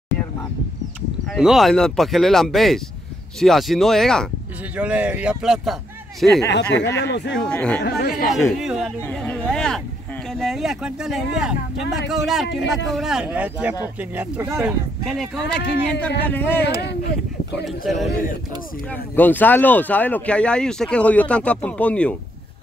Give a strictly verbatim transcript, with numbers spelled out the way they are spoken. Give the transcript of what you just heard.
Mi hermano. No, no, ¿para qué le lambés? Sí, así no era. ¿Y si yo le debía plata? Sí, sí. A los hijos. Sí. Que le debía, ¿cuánto le debía? ¿Quién va a cobrar? ¿Quién va a cobrar? En ese tiempo quinientos pesos. Que le cobre quinientos que le debe. Con interés. Gonzalo, ¿sabe lo que hay ahí? Usted que jodió tanto a Pomponio.